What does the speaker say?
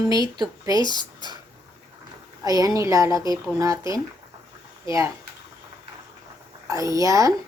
Tomato paste. Ayan, nilalagay po natin. Ayan. Ayan.